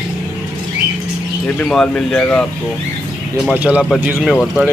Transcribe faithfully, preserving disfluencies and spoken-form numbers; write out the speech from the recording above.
ये भी माल मिल जाएगा आपको। ये माशाल्लाह बजीज़ में और पड़े।